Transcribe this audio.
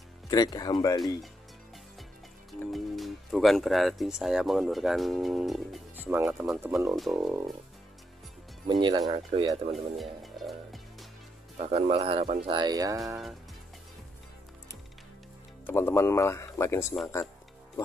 Greg Hambali. Bukan berarti saya mengendurkan semangat teman-teman untuk menyilang aglo ya teman-teman ya. Bahkan malah harapan saya teman-teman malah makin semangat.